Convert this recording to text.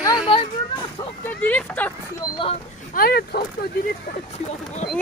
Ya ben burada Tokyo Drift atıyorum lan. Hayır, Tokyo Drift atıyorum.